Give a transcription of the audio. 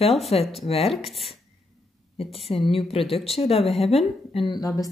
Velvet werkt. Het is een nieuw productje dat we hebben en dat